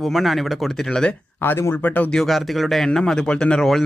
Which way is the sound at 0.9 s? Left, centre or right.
Left.